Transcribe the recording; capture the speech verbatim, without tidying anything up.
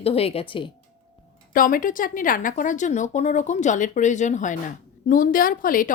হয়ে গেছে। টমেটো চাটনি রান্না করার জন্য কোনো রকম জলের প্রয়োজন হয় না। নুন দেওয়ার ফলে।